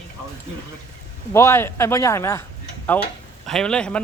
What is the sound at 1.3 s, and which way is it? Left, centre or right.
Speech, centre.